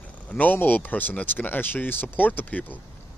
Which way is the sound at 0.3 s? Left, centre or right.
Left.